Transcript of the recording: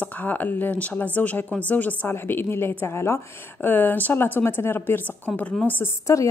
يرزقها ان شاء الله زوجها يكون الزوج الصالح بإذن الله تعالى. ان شاء الله نتوما تاني ربي يرزقكم برنوس الستر.